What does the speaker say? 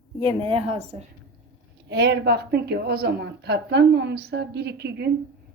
Yemeğe hazır. Eğer baktın ki o zaman tatlanmamışsa 1-2 gün.